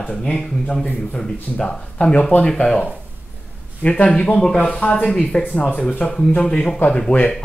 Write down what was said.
가정에 긍정적인 요소를 미친다. 다음 몇 번일까요? 일단 2번 볼까요? Positive effects 나왔어요. 그렇죠? 긍정적인 효과들 뭐에?